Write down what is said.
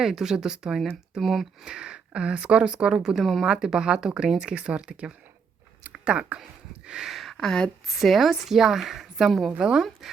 І дуже достойне. Тому скоро-скоро будемо мати багато українських сортиків. Так, це ось я замовила.